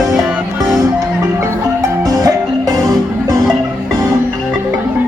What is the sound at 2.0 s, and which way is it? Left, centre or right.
Music, right.